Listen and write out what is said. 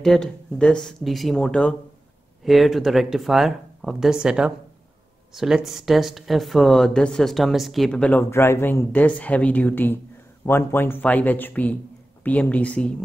Connected this DC motor here to the rectifier of this setup. So let's test if this system is capable of driving this heavy duty 1.5 HP PMDC